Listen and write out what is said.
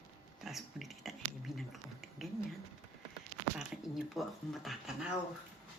Taas po ni Tita Amy ng konting ganyan. Para inyo po akong matatanaw.